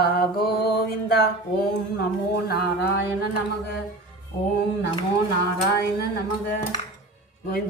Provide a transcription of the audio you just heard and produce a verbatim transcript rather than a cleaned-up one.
கோவிந்தா. ஓம் நமோ நாராயண நமக. ஓம் நமோ நாராயண நமக. கோவிந்தா.